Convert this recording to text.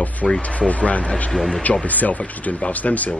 3 to 4 grand actually on the job itself, actually doing valve stem seal.